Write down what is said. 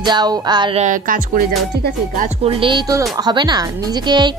যাও আর কাজ করে যাও, ঠিক আছে? কাজ করলেই তো হবে না, নিজেকে।